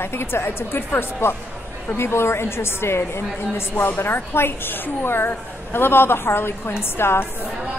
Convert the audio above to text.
I think it's a good first book for people who are interested in this world but aren't quite sure. I love all the Harley Quinn stuff.